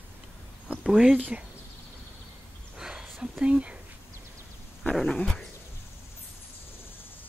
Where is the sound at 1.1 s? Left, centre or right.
Right.